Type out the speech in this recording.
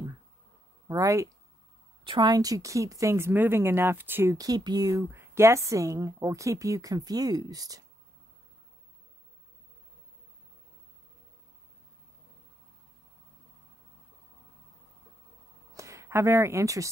Right? Trying to keep things moving enough to keep you guessing or keep you confused. How very interesting.